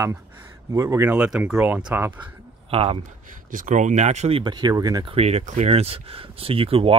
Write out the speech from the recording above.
We're gonna let them grow on top, just grow naturally, but here we're gonna create a clearance so you could walk.